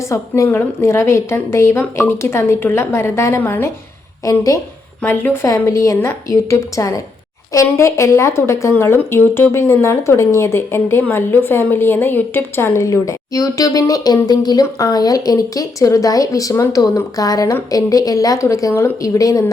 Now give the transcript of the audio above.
സ്വപ്നങ്ങളും നിറവേറ്റാൻ ദൈവം എനിക്ക് തന്നിട്ടുള്ള വരദാനമാണ് എന്റെ മല്ലു ഫാമിലി എന്ന യൂട്യൂബ് ചാനൽ. എന്റെ എല്ലാ തുടക്കങ്ങളും യൂട്യൂബിൽ നിന്നാണ് തുടങ്ങിയത്, എന്റെ മല്ലു ഫാമിലി എന്ന യൂട്യൂബ് ചാനലിലൂടെ. യൂട്യൂബിന് എന്തെങ്കിലും ആയാൽ എനിക്ക് ചെറുതായി വിഷമം തോന്നും. കാരണം എന്റെ എല്ലാ തുടക്കങ്ങളും ഇവിടെ നിന്നാണ്.